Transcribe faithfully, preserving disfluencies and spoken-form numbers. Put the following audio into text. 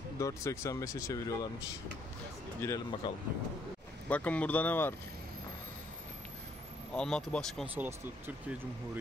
dört seksen beşe çeviriyorlarmış. Girelim bakalım. Bakın burada ne var? Almatı Başkonsolosluğu, Türkiye Cumhuriyeti.